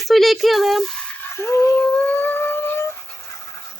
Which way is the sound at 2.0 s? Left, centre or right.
Left.